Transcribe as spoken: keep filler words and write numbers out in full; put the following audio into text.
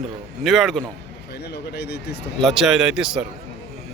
నువ్వే అడుగున్నావు? ఫైనల్ ఒకటి ఐదు అయితే ఇస్తాం. లక్ష ఐదు అయితే ఇస్తారు.